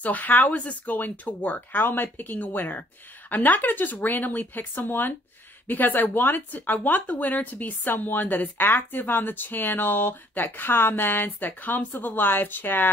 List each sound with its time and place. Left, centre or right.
0.0 s a woman's voice: left